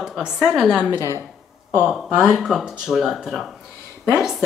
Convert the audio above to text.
A szerelemre, a párkapcsolatra. Persze.